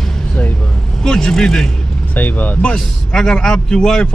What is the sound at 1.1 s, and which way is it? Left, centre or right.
Speech, centre.